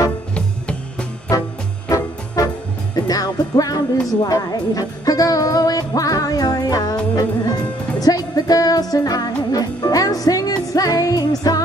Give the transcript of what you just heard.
And now the ground is wide, go it while you're young. Take the girls tonight and sing a sleighing song.